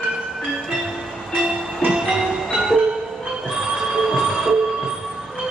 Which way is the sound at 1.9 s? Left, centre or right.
Centre.